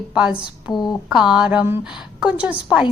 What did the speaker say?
పసుపు, కారం, కొంచెం.